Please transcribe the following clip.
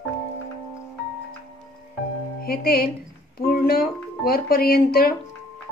हे तेल पूर्ण वरपर्यंत.